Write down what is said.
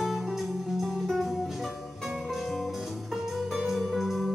(no speech)